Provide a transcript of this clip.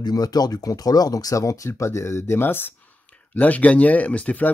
Du moteur, du contrôleur, donc ça ventile pas des masses. Là, je gagnais, mais c'était flagrant.